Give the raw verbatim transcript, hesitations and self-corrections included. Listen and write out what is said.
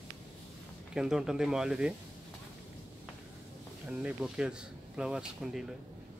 కింద ఉంటుంది మాల్ ఇది. అన్ని బొకేస్, ఫ్లవర్స్, కుండీలు.